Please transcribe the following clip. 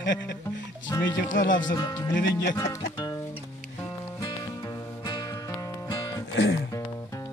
Jimeke qo love song kimye nge.